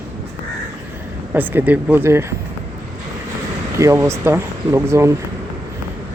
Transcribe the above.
আজকে দেখব যে কি অবস্থা, লোকজন।